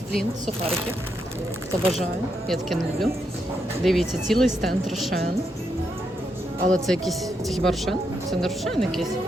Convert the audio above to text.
Ліндт, сухарики. Хто бажає, я таке не люблю. Дивіться, цілий стенд Рошен. Але це якийсь. Це хіба Рошен? Це не Рошен якийсь.